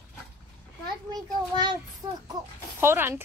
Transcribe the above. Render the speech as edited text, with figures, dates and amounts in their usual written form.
Let me go round circle. Hold on.